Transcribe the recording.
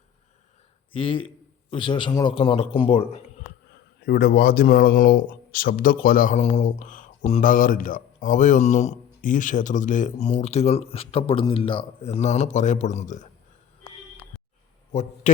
ഈ വിശേഷങ്ങളൊക്കെ നടക്കുമ്പോൾ ഇവിടെ വാദ്യമേളങ്ങളോ ശബ്ദകോലാഹലങ്ങളോ ഉണ്ടാകാറില്ല. അവയൊന്നും ഈ ക്ഷേത്രത്തിലെ മൂർത്തികൾ ഇഷ്ടപ്പെടുന്നില്ല എന്നാണ് പറയപ്പെടുന്നത്. ഒറ്റ.